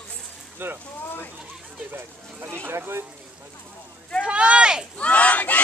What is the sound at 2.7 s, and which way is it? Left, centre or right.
Speech, right.